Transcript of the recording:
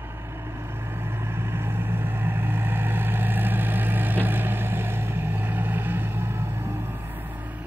(no speech)